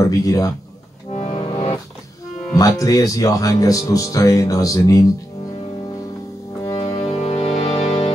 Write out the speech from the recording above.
بگیره. مطلع از آهنگ از دوستای نازنین.